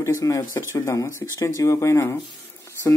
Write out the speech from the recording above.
ఉన్నాయి ఒకసారి చూద్దాము. 16 జీవో పైన.